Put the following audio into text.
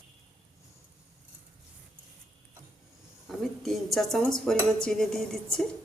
আমি 3 চা চামচ পরিমাণ চিনি দিয়ে দিচ্ছি।